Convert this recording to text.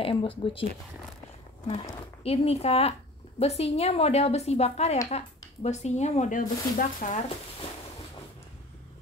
Emboss Gucci. Nah, ini Kak, besinya model besi bakar ya Kak. Besinya model besi bakar.